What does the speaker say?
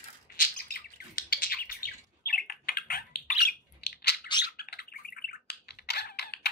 (no speech)